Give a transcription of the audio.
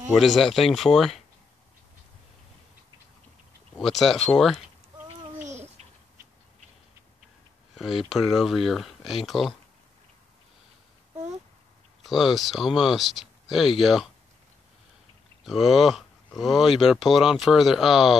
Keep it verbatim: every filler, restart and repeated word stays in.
What is that thing for? What's that for? Oh, you put it over your ankle. Close, almost. There you go. Oh, oh, you better pull it on further. Oh.